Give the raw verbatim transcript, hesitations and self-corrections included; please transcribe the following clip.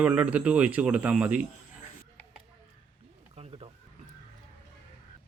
വെള്ളം എടുത്തിട്ട് ഒഴിച്ച് കൊടുത്താൽ മതി. കാണിക്കട്ടോ.